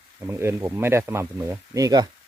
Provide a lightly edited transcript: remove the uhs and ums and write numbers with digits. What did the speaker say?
แต่บังเอิญผมไม่ได้สม่ำเสมอ นี่ก็